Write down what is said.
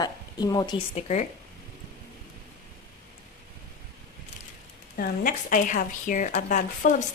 Emotee sticker. Next, I have here a bag full of